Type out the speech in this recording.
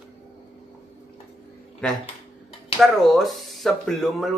Nah, terus sebelum